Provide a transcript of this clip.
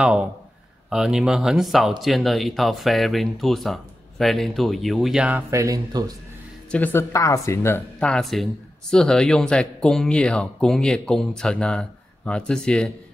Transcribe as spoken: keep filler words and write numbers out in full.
套呃你们很少见的一套 fairing tools 啊，fairing tool 油压 fairing tools，这个是大型的，大型适合用在工业哈、工业工程啊啊这些。